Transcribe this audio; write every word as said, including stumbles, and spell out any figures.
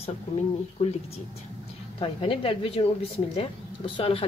يوصلكم مني كل جديد. طيب هنبدا الفيديو نقول بسم الله. بصوا أنا.